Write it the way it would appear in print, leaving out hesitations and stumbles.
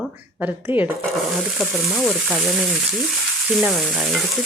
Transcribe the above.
வறுத்து எடுத்துக்கிறோம். அதுக்கப்புறமா ஒரு 15 சின்ன வெங்காயம் எடுத்து.